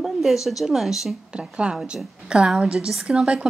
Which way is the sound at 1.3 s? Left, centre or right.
Centre.